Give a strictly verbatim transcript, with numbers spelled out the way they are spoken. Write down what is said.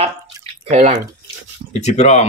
Kayak ilang. Biji piro?